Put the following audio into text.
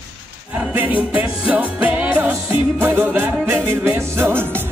Darte ni un peso, pero sí puedo darte mil besos.